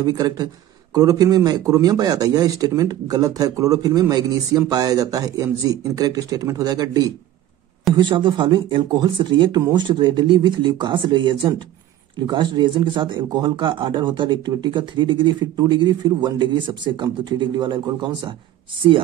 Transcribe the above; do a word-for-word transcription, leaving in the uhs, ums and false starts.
भी करेक्ट है। क्लोरोफिल में क्रोमियम पाया जाता है, यह स्टेटमेंट गलत है। क्लोरोफिल में मैग्नीशियम पाया जाता है, MG. Incorrect statement हो जाएगा D. Which of the following alcohols react most readily with Lucas reagent? Lucas reagent के साथ अल्कोहल का आर्डर होता है रिएक्टिविटी का थ्री डिग्री, फिर टू डिग्री, फिर वन डिग्री सबसे कम। तो थ्री डिग्री वाला अल्कोहल कौन सा? सी।